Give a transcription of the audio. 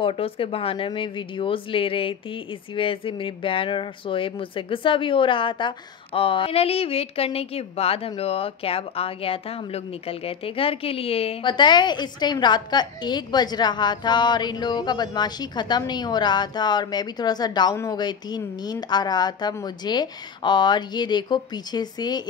Photos के बहाने में वीडियोज़ ले रही थी, इसी वजह से मेरी बहन और सोएब मुझसे गुस्सा भी हो रहा था। और फाइनली वेट करने के बाद हम लोग कैब आ गया था, हम लोग निकल गए थे घर के लिए। पता है इस टाइम रात का 1 बज रहा था और इन लोगों का बदमाशी ख़त्म नहीं हो रहा था और मैं भी थोड़ा सा डाउन हो गई थी, नींद आ रहा था मुझे। और ये देखो पीछे से।